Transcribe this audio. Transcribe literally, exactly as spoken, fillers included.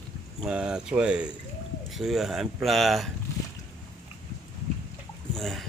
มาช่วย ซื้ออาหารปลา นะ